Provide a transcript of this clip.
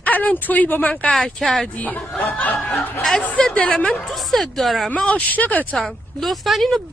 الان تویی با من قهر کردی. عزیز دلم، من دوستت دارم، من عاشقتم. لطفا اینو.